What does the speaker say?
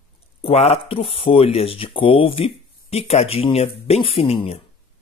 4 folhas de couve picadinha bem fininha.